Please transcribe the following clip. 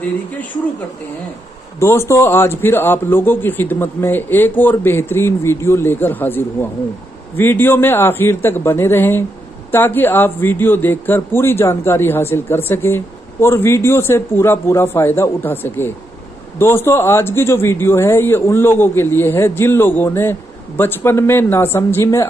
देरी के शुरू करते हैं। दोस्तों, आज फिर आप लोगों की खिदमत में एक और बेहतरीन वीडियो लेकर हाजिर हुआ हूँ। वीडियो में आखिर तक बने रहें ताकि आप वीडियो देखकर पूरी जानकारी हासिल कर सकें और वीडियो से पूरा पूरा फायदा उठा सके। दोस्तों, आज की जो वीडियो है ये उन लोगों के लिए है जिन लोगों ने बचपन में नासमझी में।